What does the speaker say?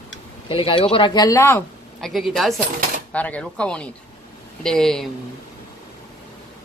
Que le cayó por aquí al lado. Hay que quitárselo para que luzca bonito. De.